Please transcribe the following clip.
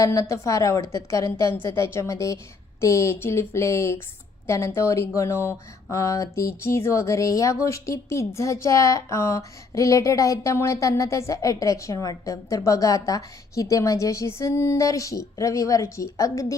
मुलांना तर फार आवडतात, कारण त्यांचं त्याच्यामध्ये ते चिली फ्लेक्स, त्यानंतर ओरिगोनो, ती चीज वगैरे या गोष्टी पिझ्झाच्या रिलेटेड आहेत, त्यामुळे त्यांना त्याचं अट्रॅक्शन वाटतं. तर बघा आता इथे माझी अशी सुंदरशी रविवारची अगदी.